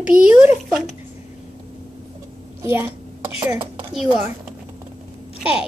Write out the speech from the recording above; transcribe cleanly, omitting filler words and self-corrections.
Beautiful. Yeah, sure, you are. Hey.